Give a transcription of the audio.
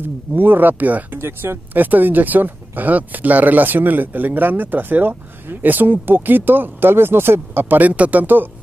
Muy rápida. Inyección. Esta de inyección. Ajá. La relación, el engrane trasero es un poquito, tal vez no se aparenta tanto.